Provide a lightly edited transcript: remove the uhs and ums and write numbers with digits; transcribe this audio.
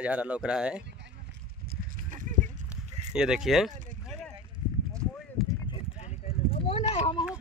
नज़ारा लौक रहा है, ये देखिए।